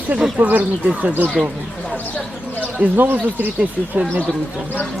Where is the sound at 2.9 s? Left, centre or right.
Right.